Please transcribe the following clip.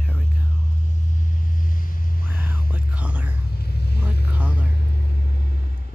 There we go. Wow, what color. What color.